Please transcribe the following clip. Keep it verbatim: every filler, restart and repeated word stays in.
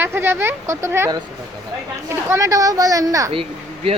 রাখা যাবে কত ভাইয়া? তেরোশো টাকা। একটু কমে টমে বলেন না। ওই।